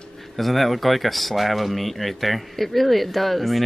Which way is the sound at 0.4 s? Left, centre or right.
Centre.